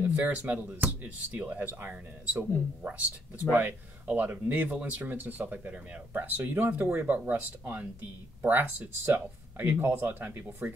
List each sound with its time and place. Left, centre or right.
0.0 s speech: right
8.5 s speech: right